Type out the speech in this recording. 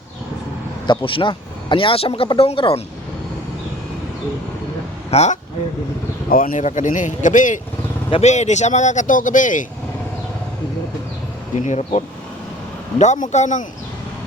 Tapos na. Anya asa makapadong karon? Ha? Aw, ani ra ka dinhi. Gabi. Gabi di sama ka kato gabi. Dinhi ra pod. Da man ka nang.